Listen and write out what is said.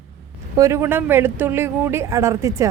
ഒരു ഗുണം വെളുത്തുള്ളി കൂടി അടർത്തി ചേർക്കാം.